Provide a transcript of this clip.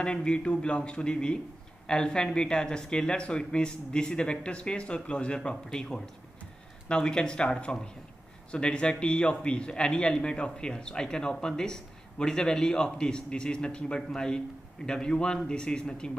And V2 belongs to the V. Alpha and beta is a scalar, so it means this is the vector space, so closure property holds. Now we can start from here. So that is a T of V, so any element of here. So I can open this. What is the value of this? This is nothing but my W1, this is nothing